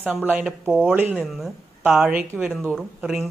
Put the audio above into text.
Example, അതിന്റെ പോളിൽ നിന്ന് താഴേക്ക് വരുന്തോറും റിംഗ്.